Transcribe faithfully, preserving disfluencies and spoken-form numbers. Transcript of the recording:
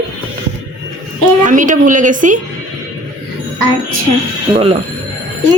আমি এটা ভুলে গেছি। আচ্ছা। বলো।